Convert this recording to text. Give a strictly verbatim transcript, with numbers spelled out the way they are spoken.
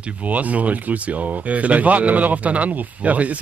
Die Wurst. Nur, ich grüße sie auch. Ja, Vielleicht, äh, Wir warten immer noch auf deinen Anruf, Wurst. Ja, vielleicht ist